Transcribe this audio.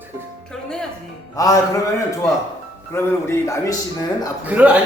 결혼해야지. 아, 그러면은 좋아. 그러면 우리 라미 씨는 앞으로 아니.